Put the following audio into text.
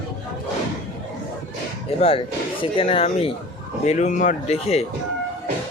এবার সেখানে আমি বেলুড় মঠ দেখে।